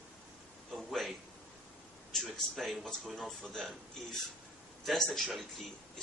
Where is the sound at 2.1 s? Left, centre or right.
Centre.